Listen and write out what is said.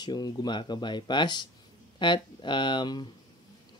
Yung Gumaca Bypass. At